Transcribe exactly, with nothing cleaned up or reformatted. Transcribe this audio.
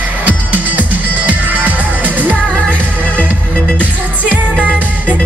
너 잊혀질만.